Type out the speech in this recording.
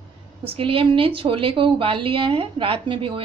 उसके लिए हमने छोले को उबाल लिया है, रात में भिगोया।